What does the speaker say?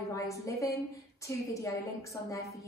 Rise Living, two video links on there for you.